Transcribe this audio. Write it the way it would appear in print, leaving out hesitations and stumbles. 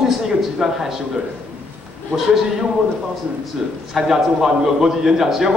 是一个极端害羞的人，我学习幽默的方式是参加中华民国国际演讲协会。